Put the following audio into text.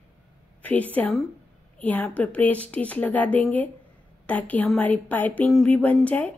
फिर से हम यहाँ पे प्रेस स्टिच लगा देंगे ताकि हमारी पाइपिंग भी बन जाए।